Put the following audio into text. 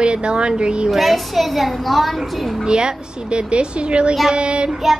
We did the laundry, you were. Dishes and laundry. Yep, she did dishes really good. Yep.